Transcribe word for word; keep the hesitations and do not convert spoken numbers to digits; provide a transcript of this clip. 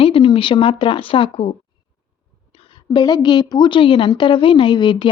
ಐದು ನಿಮಿಷ ಮಾತ್ರ ಸಾಕು. ಬೆಳಗ್ಗೆ ಪೂಜೆಯ ನಂತರವೇ ನೈವೇದ್ಯ.